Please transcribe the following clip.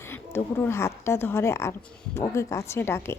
তখন ওর হাতটা ধরে আর ওকে কাছে ডাকে।